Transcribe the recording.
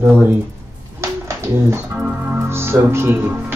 Ability is so key.